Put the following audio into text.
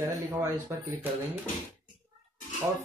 Channel लिखा हुआ है, इस पर क्लिक कर देंगे और।